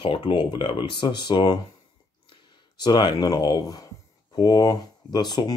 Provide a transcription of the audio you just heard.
Har til overlevelse, så regner Nav på det som.